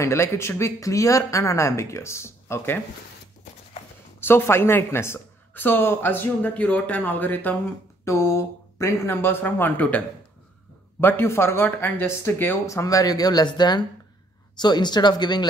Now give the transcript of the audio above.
Like it should be clear and unambiguous. Okay. So finiteness. So assume that you wrote an algorithm to print numbers from 1 to 10, but you forgot and just gave somewhere you gave less than. So instead of giving